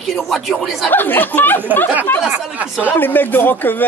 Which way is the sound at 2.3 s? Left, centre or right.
Right.